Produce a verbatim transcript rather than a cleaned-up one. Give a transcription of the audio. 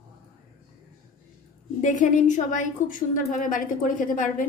দেখে নিন সবাই, খুব সুন্দরভাবে বাড়িতে করে খেতে পারবেন।